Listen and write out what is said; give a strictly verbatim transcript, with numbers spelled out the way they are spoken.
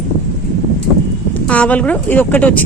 ఆవాలు కూడా ఇది ఒక్కటి వచ్చింది.